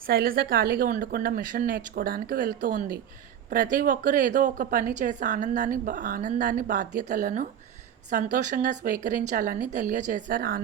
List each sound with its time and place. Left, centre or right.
0.0 s a woman's voice: right